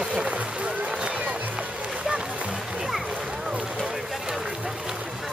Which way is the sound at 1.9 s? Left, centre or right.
Right.